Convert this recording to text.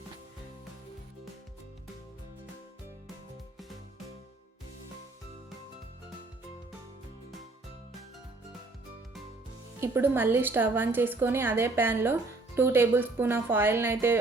ఇప్పుడు మళ్ళీ stove on చేసుకొని అదే ప్యాన్లో 2 table spoon of ఆయిల్ని అయితే